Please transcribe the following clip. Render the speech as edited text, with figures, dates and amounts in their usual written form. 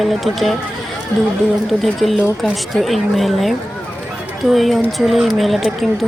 থেকে দূর দূরান্ত থেকে লোক আসতো এই মেলায়। তো এই অঞ্চলে এই মেলাটা কিন্তু।